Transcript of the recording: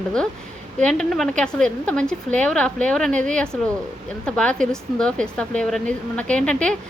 ఉండదు. ఇదేంటంటే మనకి అసలు ఎంత మంచి ఫ్లేవర్, ఆ ఫ్లేవర్ అనేది అసలు ఎంత బాగా తెలుస్తుందో పిస్తా ఫ్లేవర్ అనేది మనకేంటంటే.